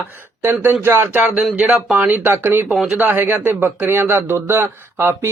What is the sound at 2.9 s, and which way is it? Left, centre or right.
A man's voice, right.